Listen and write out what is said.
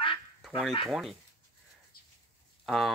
2020.